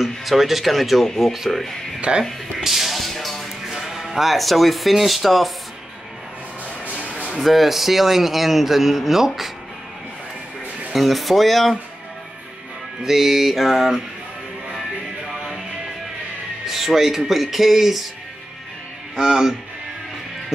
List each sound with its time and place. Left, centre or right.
0.0 s speech: centre
2.0 s speech: right
2.6 s music: centre
3.6 s speech: centre
7.3 s speech: centre
10.9 s speech: centre
13.0 s speech: centre
16.6 s speech: centre
19.1 s speech: centre